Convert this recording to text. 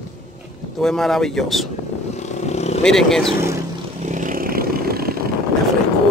Esto es maravilloso. Miren eso. La frescura.